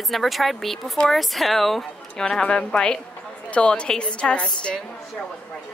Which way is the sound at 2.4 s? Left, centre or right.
Left.